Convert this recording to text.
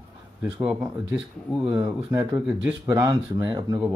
जिसको उस नेटवर्क के जिस ब्रांच में अपने को।